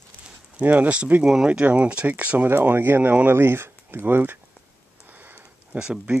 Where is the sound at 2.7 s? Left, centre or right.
Right.